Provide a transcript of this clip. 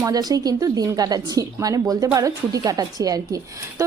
মজাসেই কিন্তু দিন কাটাচ্ছি, মানে বলতে পারো ছুটি কাটাচ্ছি আর কি। তো।